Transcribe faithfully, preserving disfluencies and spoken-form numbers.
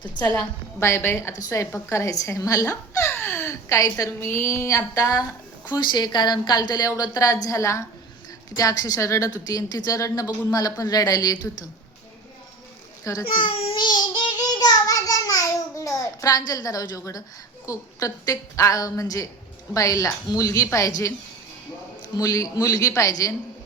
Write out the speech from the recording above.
तर चला, bye bye. आता स्वयंपाक करायचा आहे मला. काही तर मी आता खुश आहे, कारण काल त्याला एवढा त्रास झाला की ती अक्षरशः रडत होती आणि तिचं रडणं बघून मला पण रडायला येत होतं खरंच आहे. मम्मी, दीदी दरवाजा नाही उघडत. प्रांजल, दरवाजा उघड. खूप प्रत्येक आ, म्हणजे बाईला मुलगी पाहिजे, मुली मुलगी पाहिजे.